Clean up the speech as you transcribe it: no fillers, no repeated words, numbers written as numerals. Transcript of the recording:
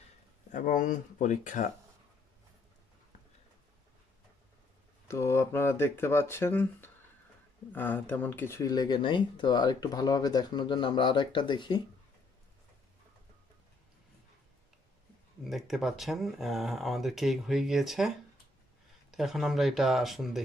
এবং পরীক্ষা। তো আপনারা দেখতে পাচ্ছেন তেমন কিছুই লেগে নেই। তো আরেকটু ভালোভাবে দেখানোর জন্য আমরা আর একটা দেখি। দেখতে পাচ্ছেন আমাদের কেক হয়ে গিয়েছে। তো এখন আমরা এটা আসুন দেখি।